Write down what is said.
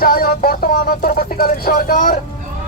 চাই বর্তমান অন্তর্বর্তীকালীন সরকার।